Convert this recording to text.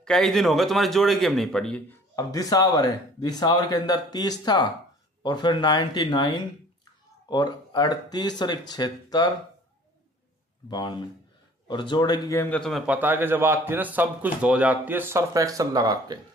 कई दिन हो गए तुम्हारी जोड़े गेम नहीं पड़ी है। अब दिसावर है, दिसावर के अंदर 30 था और फिर 99 और 38 और एक 76 92। और जोड़े की गेम का तुम्हें पता है कि जब आती है ना सब कुछ धो जाती है सर्फ एक्सल लगा के।